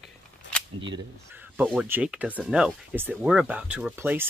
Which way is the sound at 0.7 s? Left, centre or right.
Centre.